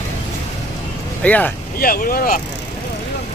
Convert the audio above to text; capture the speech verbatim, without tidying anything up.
ஐயா. ஐயா, ஒரு வாரம்.